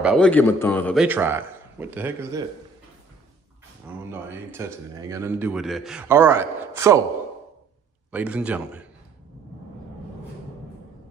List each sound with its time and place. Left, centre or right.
0.0 s a man's voice: centre
4.0 s speech: centre
8.1 s a man's voice: centre